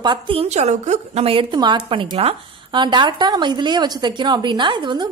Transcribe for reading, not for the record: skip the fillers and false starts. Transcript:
10 inch அளவுக்கு நம்ம எடுத்து மார்க் பண்ணிக்கலாம். டேரக்டா நம்ம இதுலயே வச்சு தைக்கிறோம் அப்படின்னா இது வந்து